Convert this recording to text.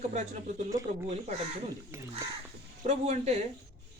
ప్రాచీన ప్రతుల్లో ప్రభు అని పాఠాంశం ఉంది. ప్రభు అంటే